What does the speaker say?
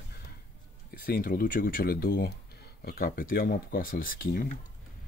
Se introduce cu cele două capete. Eu am apucat să-l schimb.